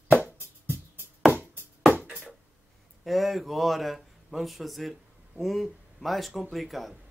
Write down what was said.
Agora vamos fazer um mais complicado.